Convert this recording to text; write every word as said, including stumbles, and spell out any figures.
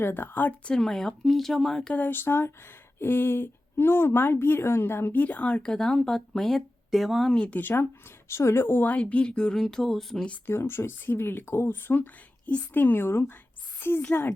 Sırada arttırma yapmayacağım arkadaşlar. Ee, normal bir önden bir arkadan batmaya devam edeceğim. Şöyle oval bir görüntü olsun istiyorum. Şöyle sivrilik olsun istemiyorum. Sizler